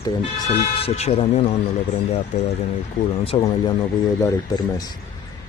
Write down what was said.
Se c'era mio nonno lo prendeva a pedate nel culo, non so come gli hanno potuto dare il permesso.